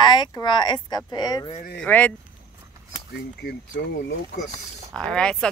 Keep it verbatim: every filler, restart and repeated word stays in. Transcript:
Like Raw Escapades. Ready. Red. Stinking too, Lucas. All right, so.